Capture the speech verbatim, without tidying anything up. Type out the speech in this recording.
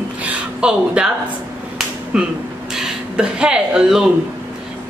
Oh, that? Hmm. The hair alone.